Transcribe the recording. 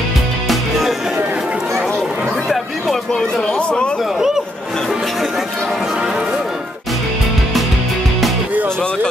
Get that B-boy pose on, son.